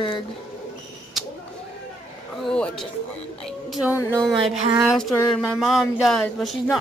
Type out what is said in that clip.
Oh, I don't know my password. My mom does, but she's not.